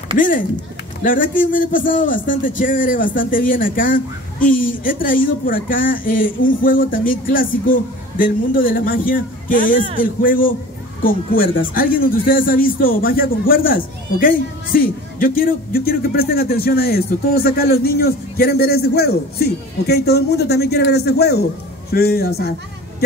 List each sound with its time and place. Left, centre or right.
1.0 s a man's voice: left